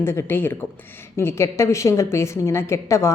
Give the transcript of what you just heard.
இருந்துக்கிட்டே இருக்கும். நீங்கள் கெட்ட விஷயங்கள் பேசுனீங்கன்னா, கெட்ட